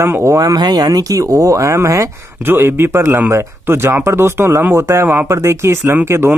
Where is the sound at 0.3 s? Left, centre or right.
Right.